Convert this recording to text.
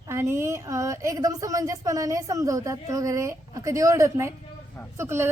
आणि एकदम समंजसपणाने समजवतात वगैरे, कधी ओरडत नाही. चुकलं.